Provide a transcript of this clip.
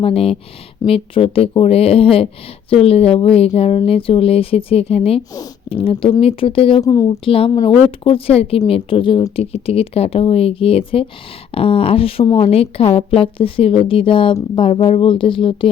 মানে মেট্রোতে করে চলে যাব, এই কারণে চলে এসেছি এখানে। তো মেট্রোতে যখন উঠলাম, মানে ওয়েট করছি আর কি মেট্রোর জন্য, টিকিট টিকিট কাটা হয়ে গিয়েছে। আসার সময় অনেক খারাপ লাগতেছিল, দিদা বারবার বলতেছিল তুই।